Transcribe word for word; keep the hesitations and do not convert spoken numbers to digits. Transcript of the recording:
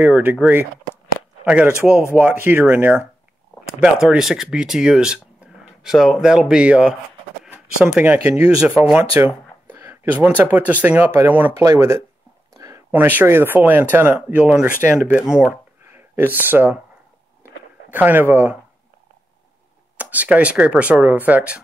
Or a degree. I got a twelve watt heater in there, about thirty-six B T Us. So that'll be uh, something I can use if I want to, because once I put this thing up, I don't want to play with it. When I show you the full antenna, you'll understand a bit more. It's uh, kind of a skyscraper sort of effect.